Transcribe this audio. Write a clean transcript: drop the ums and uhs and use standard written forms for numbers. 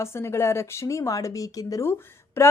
ಶಾಸನಗಳ ರಕ್ಷಣೆ ಮಾಡಬೇಕೆಂದರು.